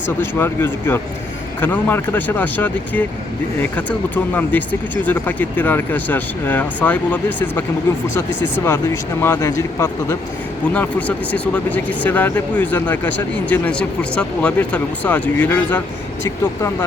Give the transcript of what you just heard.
Satış var gözüküyor. Kanalım arkadaşlar aşağıdaki katıl butonundan destek 3 üzeri paketleri arkadaşlar sahip olabilirsiniz. Bakın bugün fırsat hissesi vardı. Vişne Madencilik patladı. Bunlar fırsat hissesi olabilecek hisselerde. Bu yüzden de arkadaşlar incelemeniz için fırsat olabilir. Tabi bu sadece üyeler özel. TikTok'tan da.